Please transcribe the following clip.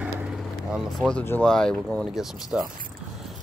On the 4th of July, we're going to get some stuff.